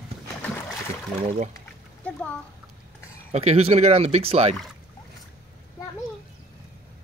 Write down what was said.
Okay, no more ball. The ball. Okay, who's going to go down the big slide? Not me.